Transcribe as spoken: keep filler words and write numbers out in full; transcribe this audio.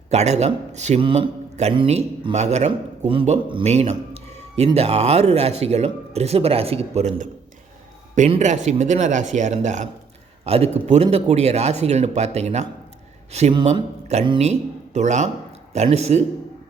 கடகம், சிம்மம், கன்னி, மகரம், கும்பம், மீனம் இந்த ஆறு ராசிகளும் ரிஷப ராசிக்கு பொருந்தும். பெண் ராசி மிதுன ராசியாக இருந்தால் அதுக்கு பொருந்தக்கூடிய ராசிகள்னு பார்த்தீங்கன்னா சிம்மம், கன்னி, துலாம், தனுசு.